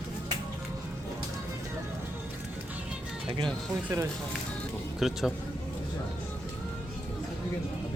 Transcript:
자기는 토이스라시. 그렇죠.